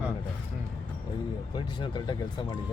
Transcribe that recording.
ಈ ಪೊಲಿಟಿಷಿಯನ್ ಕರೆಕ್ಟಾಗಿ ಕೆಲಸ ಮಾಡಿದರೆ.